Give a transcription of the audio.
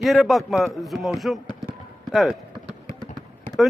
Yere bakma Zumocum. Evet.